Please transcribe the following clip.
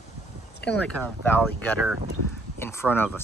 It's kind of like a valley gutter in front of a